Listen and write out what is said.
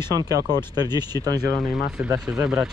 Kiszonkę około 40 ton zielonej masy da się zebrać.